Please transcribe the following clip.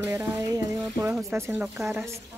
Dolerá a ella, digo, por eso está haciendo caras.